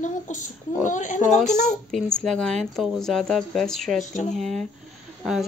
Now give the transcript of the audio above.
और cross pins लगाएं तो वो ज़्यादा बेस्ट रहती हैं।